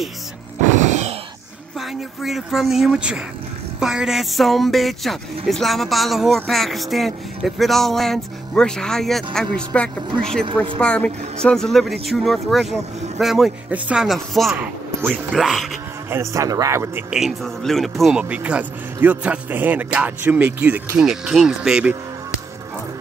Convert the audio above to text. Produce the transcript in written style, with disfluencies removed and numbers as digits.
Find your freedom from the human trap. Fire that son bitch up. Islamabad, Lahore, Pakistan. If it all ends, Marisha Hayat, I respect, appreciate for inspiring me. Sons of Liberty, True North Original Family. It's time to fly with black. And it's time to ride with the angels of Luna Puma, because you'll touch the hand of God. She'll make you the king of kings, baby.